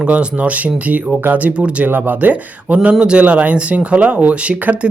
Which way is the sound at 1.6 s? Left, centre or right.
Right.